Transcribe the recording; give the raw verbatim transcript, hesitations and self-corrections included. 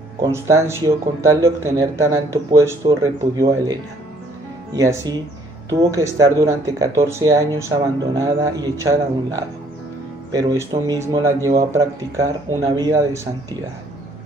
Constancio, con tal de obtener tan alto puesto, repudió a Helena, y así tuvo que estar durante catorce años abandonada y echada a un lado. Pero esto mismo la llevó a practicar una vida de santidad.